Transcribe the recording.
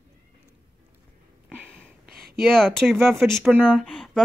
Yeah, take that, fidget spinner.